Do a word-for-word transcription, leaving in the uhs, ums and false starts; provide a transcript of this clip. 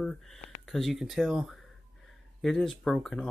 Because you can tell it is broken.